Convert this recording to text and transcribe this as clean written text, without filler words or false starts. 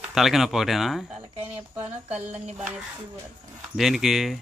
తలకాయ నొప్పి ఒకటేనా? తలకాయ నొప్పి, కళ్ళన్నీ బాగా నొప్పులు పడుతున్నాయి. దేనికి?